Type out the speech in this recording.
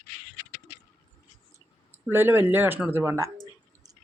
ഉള്ളിൽ വലിയ കഷ്ണം എടുത്ത് പോണ്ട.